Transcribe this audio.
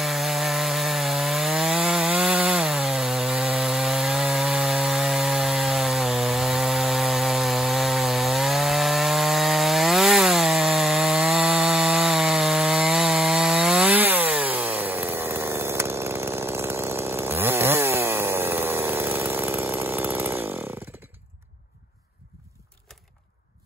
(no speech)